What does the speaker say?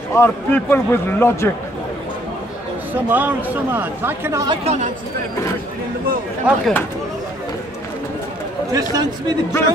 Are people with logic. Some are and some aren't. I can't answer for every Christian in the world. Okay. Just answer me the